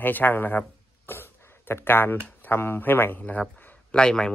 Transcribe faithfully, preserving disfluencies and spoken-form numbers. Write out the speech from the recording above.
ให้ช่างนะครับ จัดการทำให้ใหม่นะครับ ไล่ใหม่